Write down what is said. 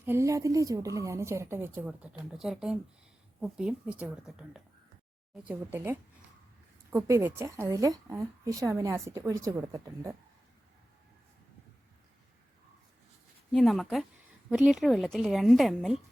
എല്ലാത്തിന്റെയും ചുവട്ടിൽ ഞാൻ ചിരട്ട വെച്ച് കൊടുത്തിട്ടുണ്ട്. ചിരട്ടയും കുപ്പിയും വെച്ച് കൊടുത്തിട്ടുണ്ട്. ചുവട്ടിൽ കുപ്പി വെച്ച് അതിൽ fish amino acid ഒഴിച്ച് കൊടുത്തിട്ടുണ്ട്. ഇനി നമുക്ക് 1 ലിറ്റർ വെള്ളത്തിൽ 2 ml.